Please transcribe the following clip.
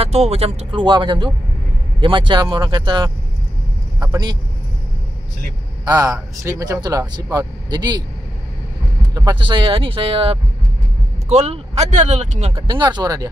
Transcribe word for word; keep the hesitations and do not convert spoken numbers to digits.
Jatuh macam keluar macam tu. Dia macam orang kata apa ni? Slip. Ah, slip macam tu lah, slip out. Jadi lepas tu saya ni saya call, ada lelaki mengangkat, dengar suara dia.